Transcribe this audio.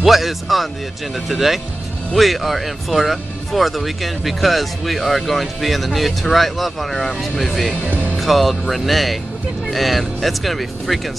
What is on the agenda today? We are in Florida for the weekend because we are going to be in the new To Write Love on Her Arms movie called Renee, and it's going to be freaking